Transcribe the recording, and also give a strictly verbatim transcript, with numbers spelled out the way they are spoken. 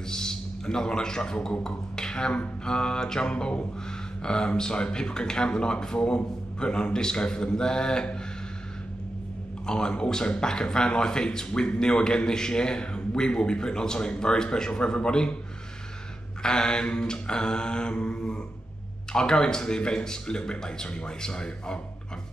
There's another one at Stratford called, called Camper Jumble. Um, so people can camp the night before, putting on a disco for them there. I'm also back at Vanlife Eats with Neil again this year. We will be putting on something very special for everybody. And um, I'll go into the events a little bit later anyway, so I'll, I'll